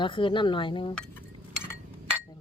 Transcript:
คืนน้ำหน่อยนึง